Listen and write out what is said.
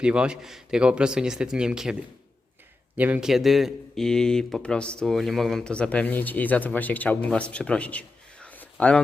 Tylko po prostu niestety nie wiem kiedy. Nie wiem kiedy i po prostu nie mogę wam to zapewnić i za to właśnie chciałbym was przeprosić. Ale mam